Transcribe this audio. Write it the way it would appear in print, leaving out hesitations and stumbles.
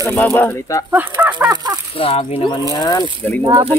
Baba. Salita. Grabe naman yan. Galing mo.